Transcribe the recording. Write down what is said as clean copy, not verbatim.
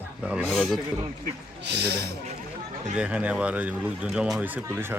আল্লাহ হেফাজত করুন। এই যে দেখেন, এই যে এখানে আবার এই যে লোকজন জমা হয়েছে, পুলিশ।